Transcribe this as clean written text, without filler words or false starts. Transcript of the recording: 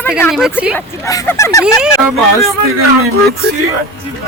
থেকে নেমেছি। বাস থেকে নেমেছি।